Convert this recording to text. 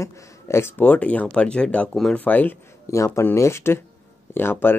Export, यहाँ पर जो है डॉक्यूमेंट फाइल, यहाँ पर नेक्स्ट, यहाँ पर।